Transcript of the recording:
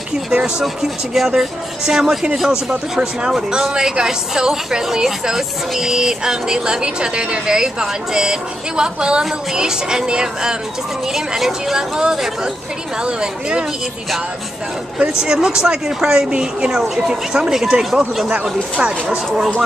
Cute. They are so cute together. Sam, what can you tell us about their personalities? Oh my gosh, so friendly, so sweet. They love each other. They're very bonded. They walk well on the leash, and they have just a medium energy level. They're both pretty mellow, and they would be easy dogs. So. But it looks like it'd probably be, you know, if somebody could take both of them, that would be fabulous, or one.